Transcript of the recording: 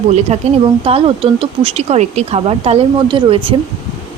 বলে থাকেন এবং তাল অত্যন্ত পুষ্টিকর একটি খাবার। তালের মধ্যে রয়েছে।